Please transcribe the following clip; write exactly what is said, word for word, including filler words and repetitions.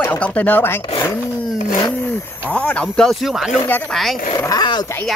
Đầu container các bạn. Ồ, động cơ siêu mạnh luôn nha các bạn. Wow, chạy ra.